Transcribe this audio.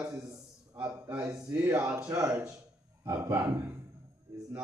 Is here at church Hapana. Is not.